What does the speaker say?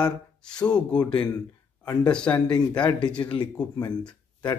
So good in understanding that digital equipment that